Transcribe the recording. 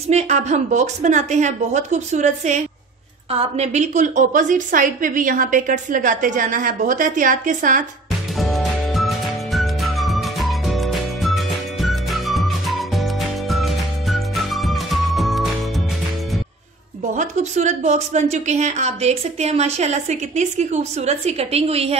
इसमें अब हम बॉक्स बनाते हैं बहुत खूबसूरत से। आपने बिल्कुल ऑपोजिट साइड पे भी यहाँ पे कट्स लगाते जाना है बहुत एहतियात के साथ। बहुत खूबसूरत बॉक्स बन चुके हैं, आप देख सकते हैं माशाल्लाह से कितनी इसकी खूबसूरत सी कटिंग हुई है।